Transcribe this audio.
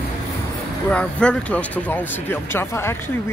We are very close to the old city of Jaffa. Actually, we